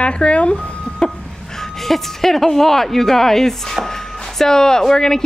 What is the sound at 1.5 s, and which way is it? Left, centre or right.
Speech, centre.